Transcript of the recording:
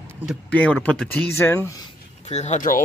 To be able to put the T's in for your hydraulic.